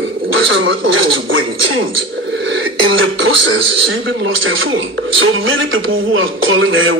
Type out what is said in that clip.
Just to go and change. In the process, she even lost her phone. So many people who are calling her.